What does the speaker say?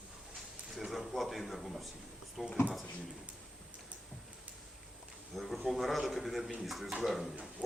Це зарплати і енергоносії. 111 мільйонів. Верховна Рада, Кабінет міністрів, звернення.